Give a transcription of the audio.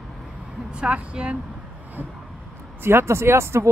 Tachchen. Sie hat das erste